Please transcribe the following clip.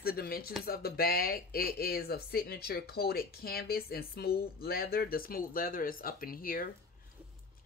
The dimensions of the bag, it is of signature coated canvas and smooth leather. The smooth leather is up in here.